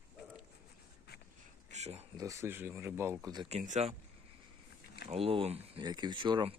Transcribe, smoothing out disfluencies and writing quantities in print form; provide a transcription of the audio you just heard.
Що, досиджуємо рибалку до кінця. Ловим, як і вчора.